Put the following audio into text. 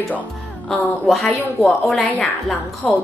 种，我还用过欧莱雅、兰蔻。